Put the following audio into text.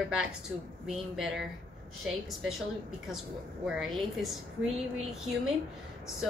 Their backs to be in better shape, especially because where I live is really, really humid. So.